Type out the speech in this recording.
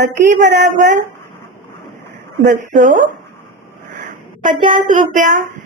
બાકી બરાબર 250 રૂપિયા.